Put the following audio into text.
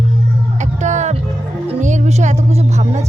একটা মেয়ের বিষয়ে এত কিছু ভাবনা।